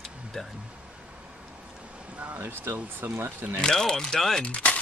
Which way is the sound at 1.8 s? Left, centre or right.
Right.